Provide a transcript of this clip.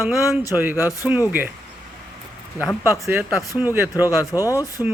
은 저희가 20개, 한 박스에 딱 20개 들어가서.